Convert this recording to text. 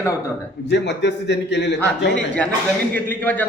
होतं. जे मध्यस्थी ज्यांनी केलेले त्यांच्यावर नाही, नाही, ज्यांना जमीन घेतली किंवा ज्यांना.